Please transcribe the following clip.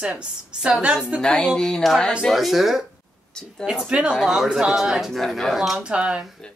Since. So that's the cool part of Was it? It's been a long time. 1999. A long time.